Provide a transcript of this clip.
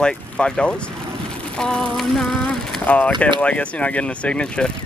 Like $5? Oh, nah. Oh, okay, well I guess you're not getting a signature.